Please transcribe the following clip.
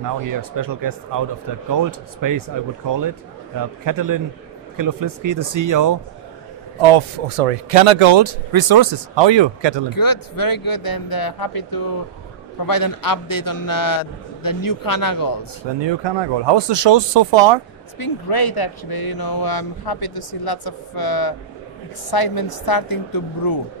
Now here, special guest out of the gold space, I would call it, Catalin Chiloflischi, the CEO of, Canagold Resources. How are you, Catalin? Good, very good, and happy to provide an update on the new Canagold. The new Canagold. How's the show so far? It's been great, actually. You know, I'm happy to see lots of excitement starting to brew.